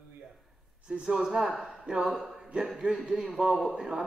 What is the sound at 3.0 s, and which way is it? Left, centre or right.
A man's voice, centre.